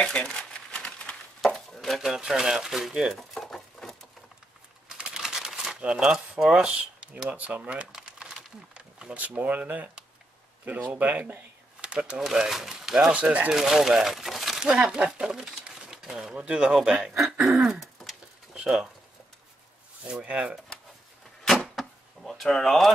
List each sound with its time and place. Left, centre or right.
0.0 s crumpling: centre
1.4 s speech: centre
3.2 s a sound: centre
4.9 s a sound: centre
5.8 s speech: centre
7.9 s crumpling: centre
9.1 s speech: right
12.3 s speech: centre
13.1 s speech: right
13.5 s speech: centre
17.5 s a sound: centre
18.5 s a sound: centre
20.1 s speech: centre
21.5 s door: centre